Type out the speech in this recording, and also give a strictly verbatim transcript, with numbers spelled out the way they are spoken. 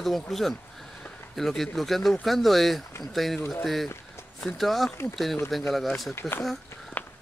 Tu conclusión. Lo que, lo que ando buscando es un técnico que esté sin trabajo, un técnico que tenga la cabeza despejada.